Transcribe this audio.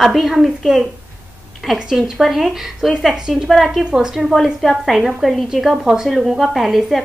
अभी हम इसके एक्सचेंज पर हैं, तो इस एक्सचेंज पर आके first and all इस पर आप साइन अप कर लीजिएगा। बहुत से लोगों का पहले से।